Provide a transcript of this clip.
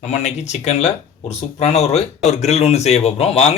நம்ம இன்னைக்கு சிக்கனில் ஒரு சூப்பரான ஒரு கிரில் ஒன்று செய்ய போகிறோம். வாங்க.